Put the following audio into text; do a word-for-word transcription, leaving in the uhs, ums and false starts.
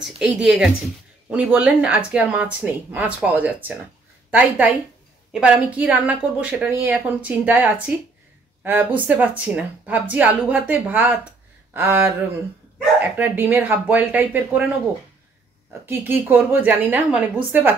এই দিয়ে গেছে। উনি বললেন আজকে আর মাছ নেই, মাছ পাওয়া যাচ্ছে না। তাই তাই এবার আমি কি রান্না করব সেটা নিয়ে এখন চিন্তায় আছি, বুঝতে পারছি না। ভাবছি আলু ভাতে ভাত আর একটা ডিমের হাফ বয়েল টাইপের করে নেবো, কি কি করব জানি না, মানে বুঝতে পারছি।